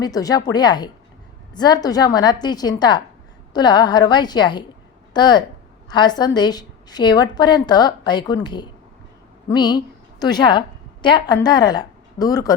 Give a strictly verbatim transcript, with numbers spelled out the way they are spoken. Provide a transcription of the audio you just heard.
मी तुझ्या पुढे आहे. जर तुझ्या मनातली चिंता तुला हरवायची आहे तर हा संदेश शेवटपर्यंत ऐकून घे. मी तुझ्या त्या अंधाराला दूर करू.